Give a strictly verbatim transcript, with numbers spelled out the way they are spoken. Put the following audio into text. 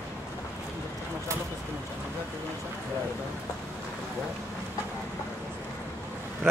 जब तक मैं चालू किसको नहीं चालू।